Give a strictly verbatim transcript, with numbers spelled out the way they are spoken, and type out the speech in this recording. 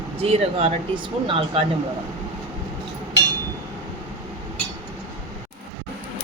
ஜீரகம் அரை டீஸ்பூன், நாலு காஞ்ச மிளகாய்.